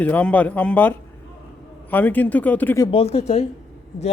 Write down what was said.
Amber আমি কিন্তু অতটুকু বলতে চাই যে।